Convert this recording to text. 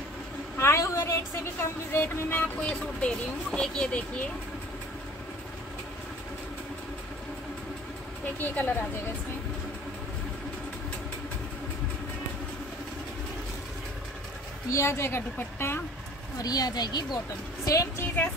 आए हुए रेट से भी कम रेट में मैं आपको ये सूट दे रही हूँ। एक ये देखिए, एक ये कलर आ जाएगा इसमें, ये आ जाएगा दुपट्टा और ये आ जाएगी बॉटम। सेम चीज़ है।